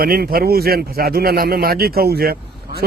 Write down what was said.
બનીને ફરવું છે અને સાધુના નામે માગી ખાવું છે.